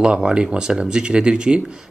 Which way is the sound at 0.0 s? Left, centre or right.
Centre.